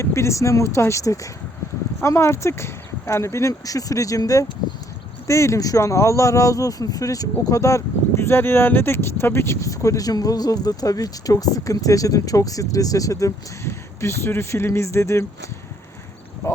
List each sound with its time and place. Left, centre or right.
0.0 s speech: left